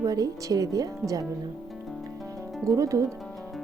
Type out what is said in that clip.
একেবারেই ছেড়ে দেওয়া যাবে না। গুঁড়ো দুধ।